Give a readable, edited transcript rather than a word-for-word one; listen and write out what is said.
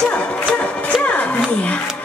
Yeah.